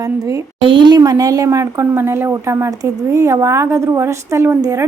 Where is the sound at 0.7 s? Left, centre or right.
Right.